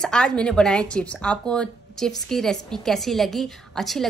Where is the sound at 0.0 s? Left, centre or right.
Centre.